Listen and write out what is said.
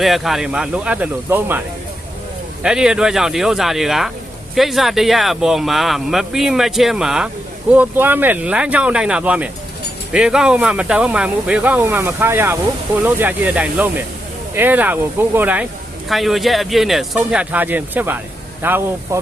တဲ့အခါတွေမှာလိုအပ်တယ်လို့သုံးပါတယ်။အဲ့ဒီအတွက်ကြောင့်ဒီဥစ္စာတွေကကိစ္စတရားအပေါ်မှာမပြီးမချင်းမှာကိုသွားမဲ့လမ်းကြောင်းအတိုင်းသာသွားမယ်။ဘေကောင်းဟိုမှာမတောင်းမှန်ဘူး၊ဘေကောင်းဟိုမှာမခါရဘူး၊ကိုလုံးပြကြည့်တဲ့အတိုင်းလုံးမယ်။အဲ့ဒါကိုကိုကိုတိုင်ခံယူချက်အပြည့်နဲ့ဆုံးဖြတ်ထားခြင်းဖြစ်ပါတယ်။ဒါကိုဖော်